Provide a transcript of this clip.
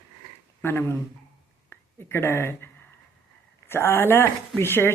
మనము ఇక్కడ చాలా విశేష.